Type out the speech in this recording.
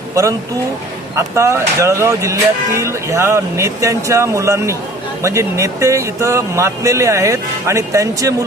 परंतु आता जळगाव जिल्ह्यातील ह्या नेत्यांच्या मुलांनी, म्हणजे नेते इथं मातलेले आहेत आणि त्यांचे मुलं.